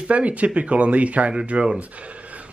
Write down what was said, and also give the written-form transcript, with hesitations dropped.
Very typical on these kind of drones.